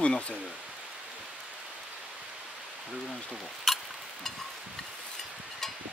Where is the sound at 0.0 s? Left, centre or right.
Left.